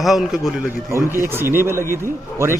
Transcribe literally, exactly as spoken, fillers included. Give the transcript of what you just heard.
हाँ, उनके गोली लगी थी। उनकी एक सीने में लगी थी और एक।